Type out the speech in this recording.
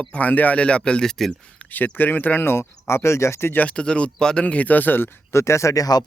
फांद्या आलेल्या आपल्याला दिसतील. शेतकरी मित्रांनो, आपल्याला जास्तीत जास्त जर उत्पादन घ्यायचं असेल तर त्यासाठी हा